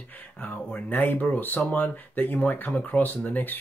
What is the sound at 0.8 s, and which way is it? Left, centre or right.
Speech, left.